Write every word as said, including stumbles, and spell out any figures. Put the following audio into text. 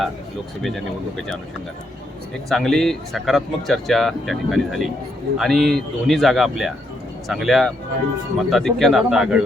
लोकसभेच्या निवडणुकीच्या अनुषंगानं एक चांगली सकारात्मक चर्चा त्या ठिकाणी झाली आणि दोन्ही जागा आपल्या चांगल्या मताधिक्यानं आता आघाडीवर.